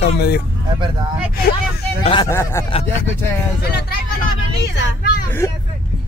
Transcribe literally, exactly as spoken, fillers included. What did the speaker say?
Me dijo. Es verdad. Ya escuché eso. Me lo traigo a la avenida.